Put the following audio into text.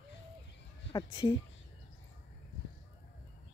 अच्छी।